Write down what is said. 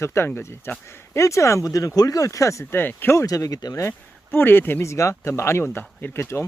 적다는 거지. 자, 일찍 하는 분들은 골격을 키웠을 때 겨울 재배이기 때문에 뿌리의 데미지가 더 많이 온다. 이렇게 좀.